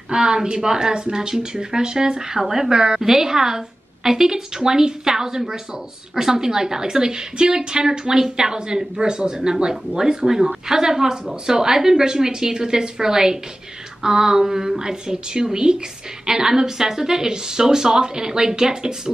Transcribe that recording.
He bought us matching toothbrushes. However, they have, I think it's 20,000 bristles or something like that. Like something, it's either like 10 or 20,000 bristles in them. Like, what is going on? How's that possible? So I've been brushing my teeth with this for like, I'd say 2 weeks, and I'm obsessed with it. It is so soft and it like gets, it's